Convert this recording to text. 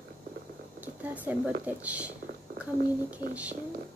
Kita sabotage communication.